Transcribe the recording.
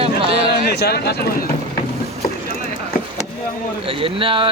చాలా కష్టపడింది. ఎన్ని.